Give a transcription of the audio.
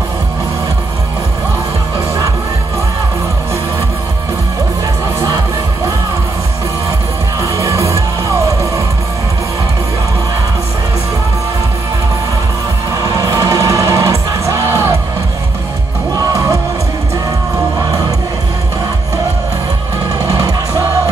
Oh, look the shop in the house. There's no time to make a price. Now you know your ass is gone. That's all. I hunt you down. That's all.